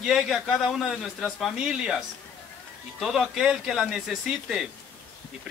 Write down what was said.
Llegue a cada una de nuestras familias y todo aquel que la necesite. Y